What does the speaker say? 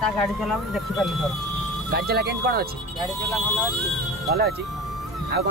ତା ଗାଡ଼ି ଚଲା ମୁଁ ଦେଖିପାରିଲି। ଗାଡ଼ି ଚଲା କେମିତି କ'ଣ ଅଛି? ଗାଡ଼ି ଚଲା ଭଲ ଅଛି। ଭଲ ଅଛି। ଆଉ।